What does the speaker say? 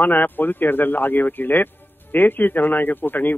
பொது தேர்தல் ஆகியவற்றிலே தேசிய ஜனநாயக கூட்டணி.